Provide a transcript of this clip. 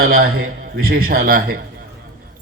आला आहे, विशेष आला आहे.